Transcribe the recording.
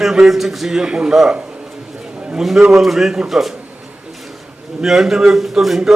Antibiotics ఇవ్వకుండా ముందే వాళ్ళు వీక్ ఉంటారు. మీ యాంటీబయాటిక్స్తో ఇంకా.